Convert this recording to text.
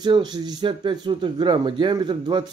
0,65 грамма, диаметр 20.